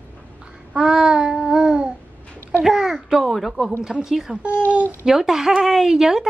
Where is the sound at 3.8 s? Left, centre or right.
Centre.